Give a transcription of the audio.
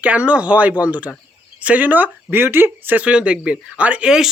কেন হয় বন্ধটা, সেই জন্য ভিডিওটি শেষ পর্যন্ত দেখবেন। আর এই